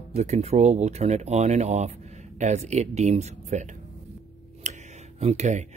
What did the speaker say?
The control will turn it on and off as it deems fit. Okay.